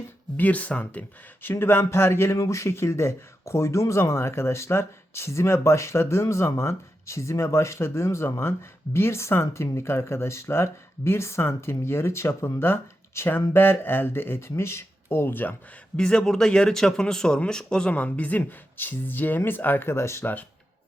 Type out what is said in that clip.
1 santim. Şimdi ben pergelimi bu şekilde koyduğum zaman arkadaşlar, çizime başladığım zaman 1 santimlik arkadaşlar, 1 santim yarı çapında çember elde etmiş olacağım. Bize burada yarı çapını sormuş. O zaman bizim çizeceğimiz arkadaşlar.